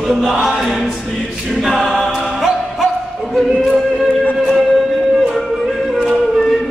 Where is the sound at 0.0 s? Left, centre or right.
Centre.